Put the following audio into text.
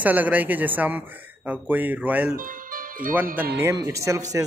ऐसा लग रहा है कि जैसे हम कोई royal, even the name itself says.